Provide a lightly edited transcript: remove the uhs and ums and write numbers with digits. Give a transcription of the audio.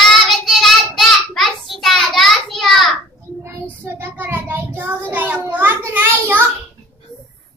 物だってバス来たらどうしよう。みんな一緒だから大丈夫だよ。怖くないよ。